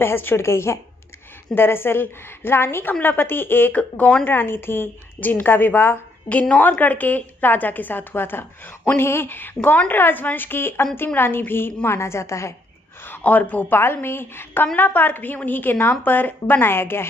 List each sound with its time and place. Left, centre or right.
0.0 s a woman's voice: left
13.0 s a woman's voice: left